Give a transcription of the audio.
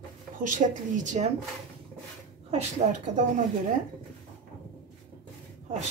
Poşetleyeceğim. Haşlar arkada ona göre.